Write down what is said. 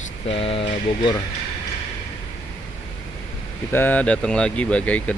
Bogor. Kita datang lagi bagai ke